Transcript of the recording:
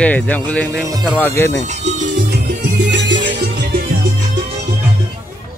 Oke, jam keliling-keliling Pasar Wage nih.